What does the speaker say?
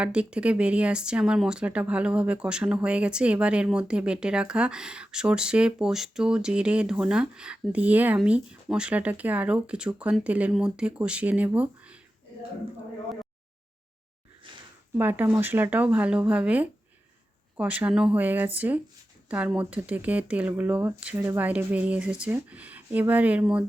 চারদিক থেকে বেরিয়ে আসছে। আমার মশলাটা ভালোভাবে কষানো হয়ে গেছে। এবার এর মধ্যে বেটে রাখা সর্ষে, পোস্ত, জিরে, ধনা দিয়ে আমি মশলাটাকে আরও কিছুক্ষণ তেলের মধ্যে কষিয়ে নেব। বাটা মশলাটাও ভালোভাবে কষানো হয়ে গেছে, তার মধ্যে থেকে তেলগুলো ছেড়ে বাইরে বেরিয়ে এসেছে। এবার এর মধ্যে